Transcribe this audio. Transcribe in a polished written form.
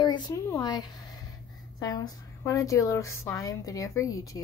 The reason why I want to do a little slime video for YouTube.